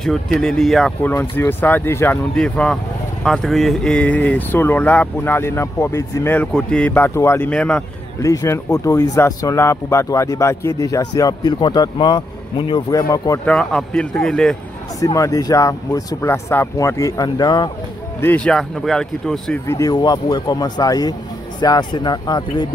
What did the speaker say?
Tele Lia Kolon di yo sa, deja nou devan antre Solon la pou n ale nan pò Bedimèl kote bato a li menm li jwenn otorizasyon la pou bato a debake. Deja se anpil kontantman, moun yo vrèman kontan, anpil trelè siman deja sou plas sa pou antre anndan. Deja nou pral kite w swiv videyo a pou wè kòman sa ye. Sa se nan antre.